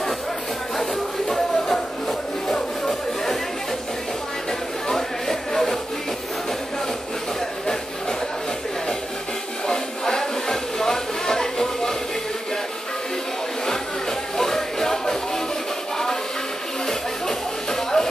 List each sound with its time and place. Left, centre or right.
0.7 s music: centre
4.5 s a sound: centre
5.3 s music: centre
9.7 s a sound: centre
14.3 s music: centre
16.8 s music: centre